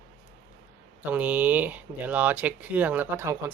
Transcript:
ตรงนี้เดี๋ยวรอเช็คเครื่องแล้วก็ทำความ